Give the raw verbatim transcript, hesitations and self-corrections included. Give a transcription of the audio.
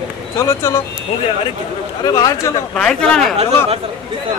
चलो चलो हो गया। अरे अरे बाहर चलो, बाहर चला ना, चलो।